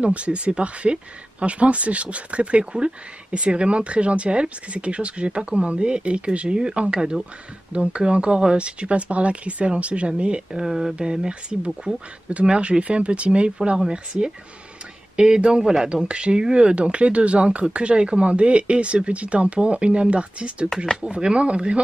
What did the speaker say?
Donc c'est parfait. Franchement, je trouve ça très très cool. Et c'est vraiment très gentil à elle parce que c'est quelque chose que j'ai pas commandé et que j'ai eu en cadeau. Donc encore, si tu passes par là, Christelle, on sait jamais, ben, merci beaucoup. De toute manière, je lui ai fait un petit mail pour la remercier. Et donc voilà, donc j'ai eu donc les deux encres que j'avais commandées et ce petit tampon, une âme d'artiste, que je trouve vraiment vraiment